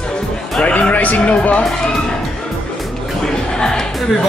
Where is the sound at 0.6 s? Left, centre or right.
Left.